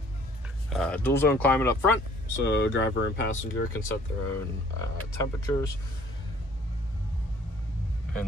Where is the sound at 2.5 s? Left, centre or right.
Left.